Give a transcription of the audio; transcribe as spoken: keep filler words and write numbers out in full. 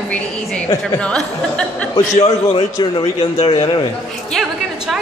Really easy, which I'm not. But you are going out during the weekend, Derry, anyway. Yeah, we're going to try.